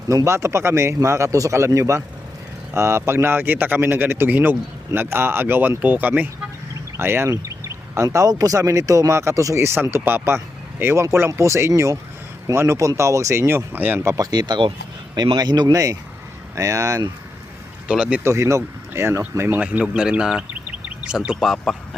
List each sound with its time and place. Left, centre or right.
0.3 s speech: right
13.5 s speech: right
14.2 s speech: right
17.8 s speech: centre
18.2 s speech: right
19.4 s speech: right
19.6 s speech: centre
21.3 s speech: centre